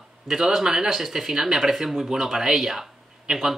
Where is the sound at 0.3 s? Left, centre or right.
Centre.